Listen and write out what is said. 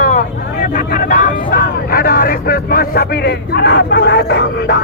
Header express মাসাবিরে।